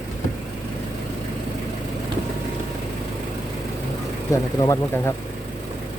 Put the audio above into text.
เคลื่อนอัตโนมัติเหมือนกันครับ